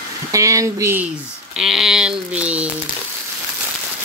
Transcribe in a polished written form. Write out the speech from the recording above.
And bees. And bees.